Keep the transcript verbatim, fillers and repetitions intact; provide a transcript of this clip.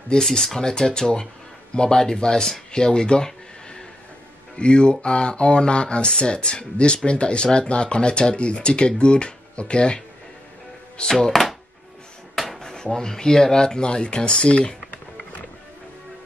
This is connected to mobile device. Here we go. You are on now and set. This printer is right now connected. It ticket good. Okay, so from here right now you can see.